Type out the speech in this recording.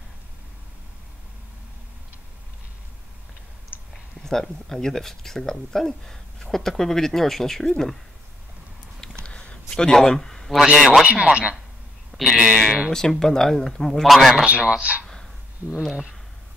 Не знаю, а ЕД все-таки сыграл Виталий. Ход такой выглядит не очень очевидным. Что делаем? Ладья e8 можно? Или 8 банально. Можно. Помогаем развиваться. Ну да.